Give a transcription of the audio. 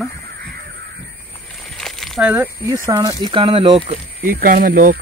അതായത് ഈ സാധനം, ഈ കാണുന്ന ലോക്ക്.